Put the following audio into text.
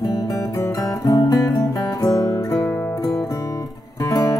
(no speech)